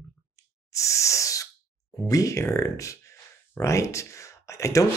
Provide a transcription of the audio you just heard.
It's weird, right? I don't